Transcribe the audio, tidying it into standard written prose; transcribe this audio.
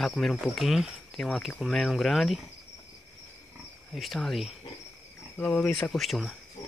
Já comeram um pouquinho. Tem um aqui comendo, um grande. Aí estão ali. Logo logo eles se acostumam.